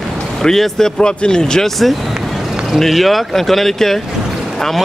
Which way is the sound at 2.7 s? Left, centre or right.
Centre.